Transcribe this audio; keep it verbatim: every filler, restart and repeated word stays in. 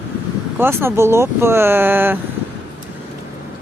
Класно було б. е,